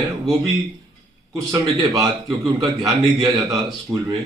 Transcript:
वो भी कुछ समय के बाद, क्योंकि उनका ध्यान नहीं दिया जाता स्कूल में।